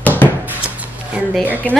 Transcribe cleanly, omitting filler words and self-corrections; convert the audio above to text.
And they are gonna